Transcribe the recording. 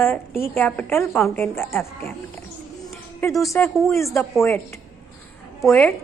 T capital, fountain का F capital. फिर दूसरा, who is the poet? Poet.